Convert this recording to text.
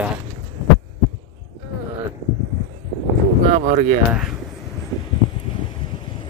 पूरा भर गया है।